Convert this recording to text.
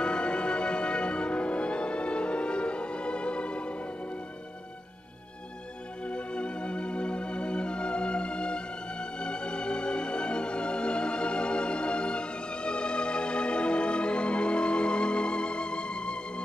(no speech)